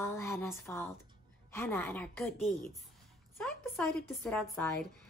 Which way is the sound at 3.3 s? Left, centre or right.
Centre.